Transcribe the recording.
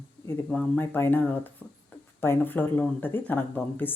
ఇది మా అమ్మాయి పైన ఫ్లోర్లో ఉంటుంది, తనకు పంపిస్తాను.